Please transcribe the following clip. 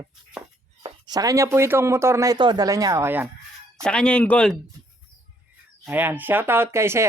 Sa kanya po itong motor na ito, dala niya. O, ayan. Sa kanya yung gold. Ayan, shout out kay sir.